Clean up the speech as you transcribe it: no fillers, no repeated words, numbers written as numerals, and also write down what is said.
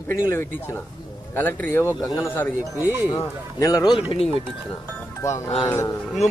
పెండింగ్లో పెట్టించిన కలెక్టర్ ఏవో గంగన్న సార్ చెప్పి నెల రోజులు పెండింగ్ పెట్టించిన.